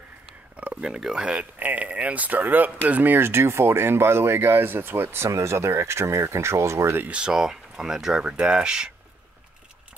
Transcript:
We're gonna go ahead and start it up. Those mirrors do fold in, by the way, guys. That's what some of those other extra mirror controls were that you saw on that driver dash.